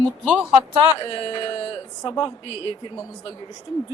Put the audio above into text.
Mutlu. Hatta sabah bir firmamızla görüştüm.